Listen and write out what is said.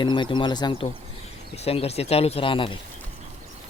मी तुम्हाला सांगतो, हे संघर्ष चालूच राहणार आहे.